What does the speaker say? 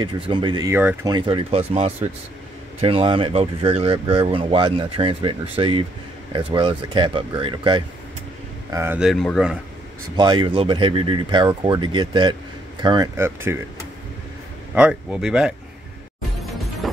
It's going to be the ERF 2030 Plus MOSFETs, tune alignment, voltage regulator upgrade. We're going to widen the transmit and receive, as well as the cap upgrade, okay? Then we're going to supply you with a little bit heavier duty power cord to get that current up to it. All right, we'll be back.